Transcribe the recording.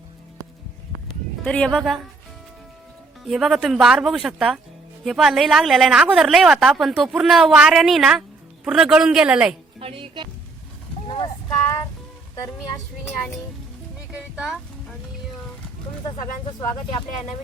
तर हे बघा, हे बघा, तुम्ही बार बघू शकता. हे पहा, लय लागलेला आहे ना. अगोदर लय होता, पण तो पूर्ण वाऱ्याने ना पूर्ण गळून गेलेला आहे. नमस्कार, तर मी अश्विनी आणि मी कविता आणि तुमचं सगळ्यांचं स्वागत आहे आपल्या या नवीन.